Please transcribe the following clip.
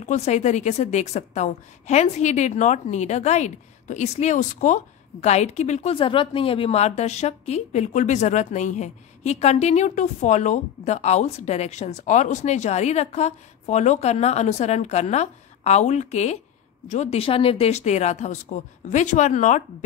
बिल्कुल सही तरीके से देख सकता हूँ। Hence he did not need a guide. तो इसलिए उसको गाइड की बिल्कुल ज़रूरत नहीं है, अभी मार्गदर्शक की बिल्कुल भी ज़रूरत नहीं है। He continue to follow the owl's directions, और उसने जारी रखा फॉलो करना, अनुसरण करना आउल के जो दिशा निर्देश दे रहा था उसको। Which were not